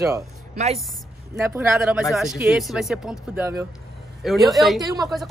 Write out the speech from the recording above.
Mas não é por nada não, mas eu acho que esse vai ser ponto pro Dumel. Eu não sei. Eu tenho uma coisa.